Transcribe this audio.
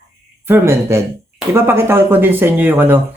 fermented. Ipapakita ko din sa inyo yung ano,